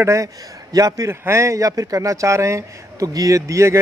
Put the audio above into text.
हैं या फिर करना चाह रहे हैं तो ये दिए गए।